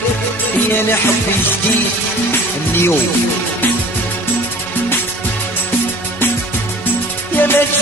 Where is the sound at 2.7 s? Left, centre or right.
Left.